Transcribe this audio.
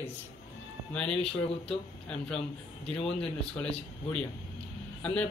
My name is Sourav Gupta. I'm from Dinabandhu Entrance College, Garia. I'm now